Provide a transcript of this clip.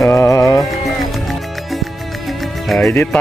Nah, ini.